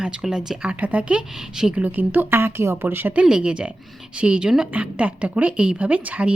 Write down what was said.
কাঁচকলার যে আঠা থাকে সেগুলো কিন্তু একে অপরের সাথে লেগে যায়, সেই জন্য একটা একটা করে এইভাবে ছাড়িয়ে।